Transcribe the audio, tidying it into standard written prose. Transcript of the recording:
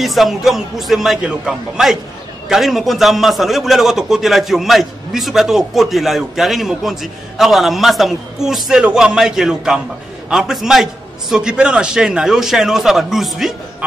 Isa moto ya mokuse Mike Lokamba. Mike, Karine Mokonzi amasa no yebula lokola tokotelaki yo. Mike, biso mpe tokokotela yo. Karine Mokonzi akola na masa mokuse lokola Mike Lokamba. En plus Mike, s'occupe na chaîne na yo, chaîne osala ba 12 vie.